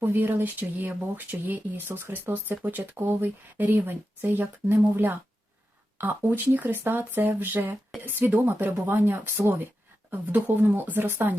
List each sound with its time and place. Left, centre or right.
0.0 s speech: right